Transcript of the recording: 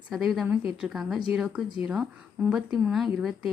சதவீதம்னு கேட்டிருக்காங்க. 0க்கு 0, 93 27.